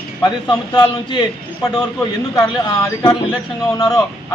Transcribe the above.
10 సంవత్సరాల నుంచి ఇప్పటి వరకు ఎందుకు అధికారులు నిర్లక్ష్యంగా ఉన్నారో.